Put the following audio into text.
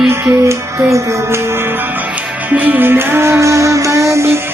కెత్తెదను నీ నామమే.